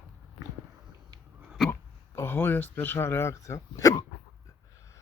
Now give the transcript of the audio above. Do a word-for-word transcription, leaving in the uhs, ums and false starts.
Oho, jest pierwsza reakcja.